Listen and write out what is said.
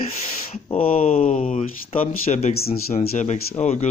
Oo, tam şebeksin sen, şebeksin. Oh.